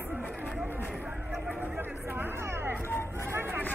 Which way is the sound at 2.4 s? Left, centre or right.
Right.